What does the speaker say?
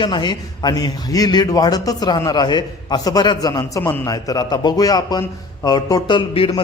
नाही आणि ही लीड वाढतच राहणार आहे असं बऱ्याच जणांचं म्हणणं आहे. तर आता बघूया आपण टोटल बीड.